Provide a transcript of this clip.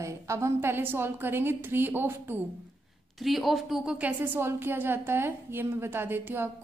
अब हम पहले सॉल्व करेंगे 3 ऑफ 2। 3 ऑफ 2 को कैसे सॉल्व किया जाता है ये मैं बता देती हूँ आपको।